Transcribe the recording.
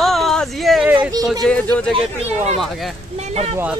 ये तो जो जगह थी वो हम आ गए हरिद्वार।